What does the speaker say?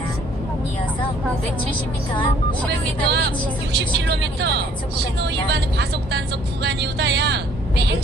이어서 570m 앞 500m 앞 60km 신호위반 과속 단속 구간이오다야. 맹.